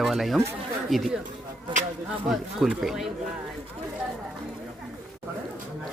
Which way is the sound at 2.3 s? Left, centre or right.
Centre.